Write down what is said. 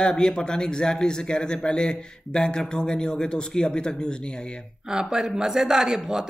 अब ये पता नहीं एग्जैक्टली इसे कह रहे थे पहले बैंकरप्ट होंगे नहीं होंगे, तो उसकी अभी तक न्यूज़ नहीं आई है। हाँ, पर मज़ेदार ये बहुत।